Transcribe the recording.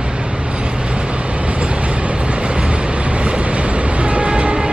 (no speech)